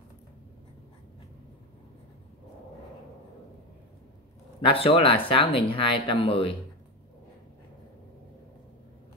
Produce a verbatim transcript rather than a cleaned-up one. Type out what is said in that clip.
Đáp số là sáu nghìn hai trăm mười.